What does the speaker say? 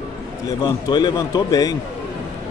Levantou e levantou bem.